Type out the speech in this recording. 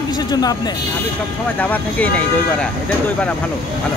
কিসের জন্য আপনি? আমি সবসময় দাবা থেকেই নেই দই বড়া, এদের দই বড়া ভালো ভালো।